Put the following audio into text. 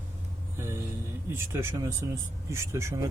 İç döşeme.